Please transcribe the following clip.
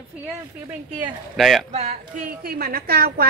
Phía bên kia. Đây ạ. Và khi mà nó cao quá.